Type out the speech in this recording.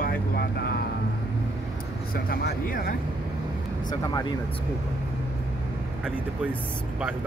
Bairro lá da Santa Maria, né? Santa Marina, desculpa. Ali depois do bairro da